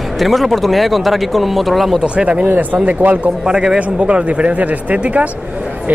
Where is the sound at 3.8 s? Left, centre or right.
Right.